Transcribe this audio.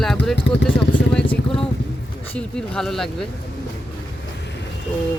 Collaborate করতে সবসময় যে কোনো শিল্পীর ভালো লাগবে। তো।